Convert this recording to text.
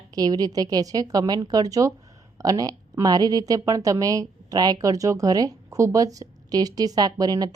કેવી રીતે કહે છે કમેન્ટ કરજો અને મારી રીતે પણ તમે ટ્રાય કરજો ઘરે. ખૂબ જ ટેસ્ટી શાક બનીને.